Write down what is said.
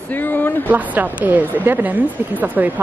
Soon. Last stop is Debenhams because that's where we put